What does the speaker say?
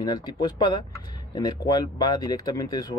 Tipo espada, en el cual va directamente de su